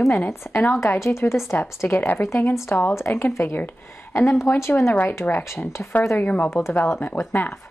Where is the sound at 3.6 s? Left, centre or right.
Left.